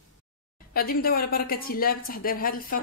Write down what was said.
غادي نبداو على بركة الله بتحضير هاد.